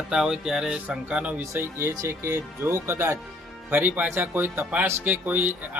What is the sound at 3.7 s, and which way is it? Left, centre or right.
Speech, right.